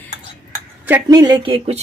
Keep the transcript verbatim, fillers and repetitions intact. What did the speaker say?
चटनी लेके कुछ।